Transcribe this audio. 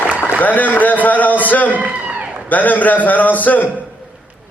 Benim referansım.